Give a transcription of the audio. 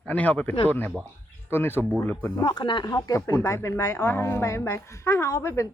อันนี้เฮาไปเป๋นต้นเนี่ยบ่ ต้นนี้สมบูรณ์เหลือเปิ้นเนาะ เหมาะขนาด เฮาเก็บเป๋นใบเป๋นใบ เอาหั้นใบเป๋นใบ ถ้าเฮาเอาไปเป๋น